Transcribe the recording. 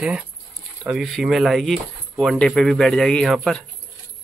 तो अभी फीमेल आएगी, वो अंडे पे भी बैठ जाएगी यहाँ पर।